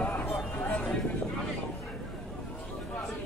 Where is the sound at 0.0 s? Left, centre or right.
Left.